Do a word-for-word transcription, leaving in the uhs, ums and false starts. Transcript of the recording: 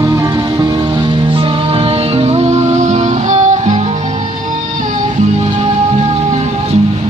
Sa'yo.